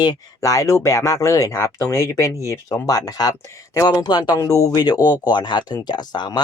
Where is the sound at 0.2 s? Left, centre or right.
Left.